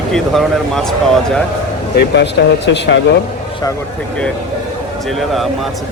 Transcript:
কি ধরনের মাছ পাওয়া যায়। এই পাশটা হচ্ছে সাগর, সাগর থেকে জেলেরা মাছ।